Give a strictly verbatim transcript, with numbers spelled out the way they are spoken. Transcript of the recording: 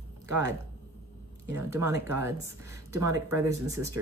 God, you know, demonic gods, demonic brothers and sisters.